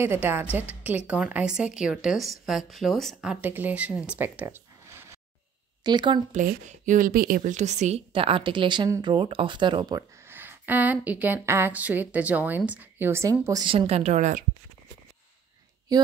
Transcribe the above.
The target, click on ISACUtils Workflows Articulation Inspector. Click on play, you will be able to see the articulation route of the robot, and you can actuate the joints using position controller. You